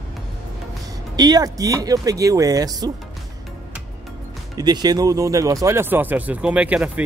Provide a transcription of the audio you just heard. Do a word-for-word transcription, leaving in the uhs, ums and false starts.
E aqui eu peguei o Esso e deixei no, no negócio. Olha só, senhoras e senhores, como é que era feito.